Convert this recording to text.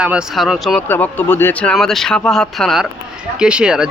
আমাদের স্যার চমৎকার বক্তব্য দিয়েছেন। আমাদের সাপাহার থানার কেশিয়ার।